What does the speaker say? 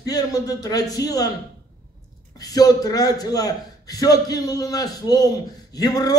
Сперма до тротила, все тратила, все кинула на слом. Европа.